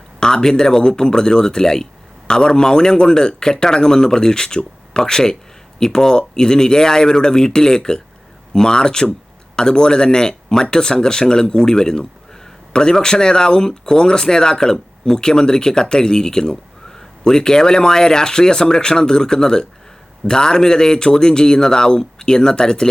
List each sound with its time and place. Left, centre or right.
0.2 s speech: centre